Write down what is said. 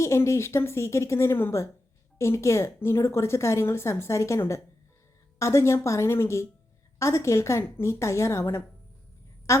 എന്റെ ഇഷ്ടം സ്വീകരിക്കുന്നതിന് മുമ്പ് എനിക്ക് നിന്നോട് കുറച്ച് കാര്യങ്ങൾ സംസാരിക്കാനുണ്ട്. അത് ഞാൻ പറയണമെങ്കിൽ അത് കേൾക്കാൻ നീ തയ്യാറാവണം.